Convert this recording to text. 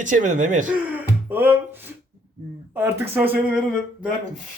Çevirdin Emir. Oğlum artık son seni veririm. Ben.